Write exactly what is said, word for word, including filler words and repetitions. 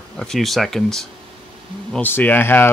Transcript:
a few seconds. We'll see. I have.